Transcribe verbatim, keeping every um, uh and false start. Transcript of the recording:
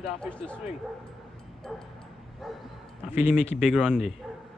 That fish to swing. I feel he make a big run there.